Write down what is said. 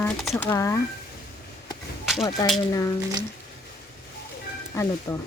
At saka, kuha tayo ng ano to.